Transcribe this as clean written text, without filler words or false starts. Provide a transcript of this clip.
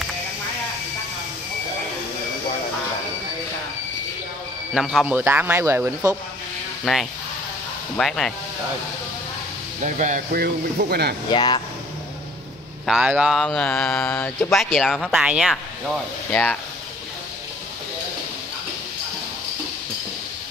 5018 máy về Vĩnh Phúc. Này, bác này. Đây về quê hương Vĩnh Phúc đây này. Dạ. Rồi con chúc bác gì là phát tài nha. Rồi. Dạ.